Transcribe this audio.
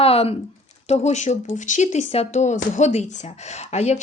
того, щоб вчитися, то згодиться. А якщо